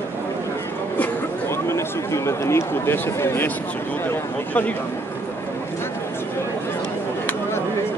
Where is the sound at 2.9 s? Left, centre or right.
Left.